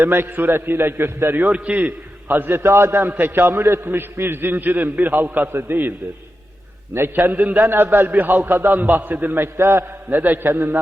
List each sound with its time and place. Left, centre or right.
0.0 s a man's voice: right
1.5 s a man's voice: right
2.2 s a man's voice: right
3.1 s a man's voice: right
6.9 s a man's voice: right
10.1 s a man's voice: right